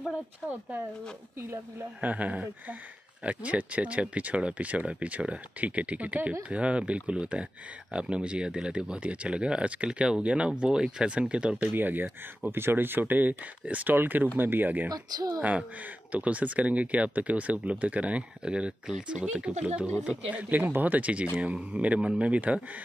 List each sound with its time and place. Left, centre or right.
0.5 s speech: right
2.0 s speech: right
11.6 s speech: right
16.1 s speech: right
18.4 s speech: right